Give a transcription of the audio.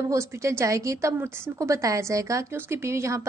Hospital जाएगी तब मुर्तसिम को बताया जाएगा कि उसकी बीवी यहाँ पर।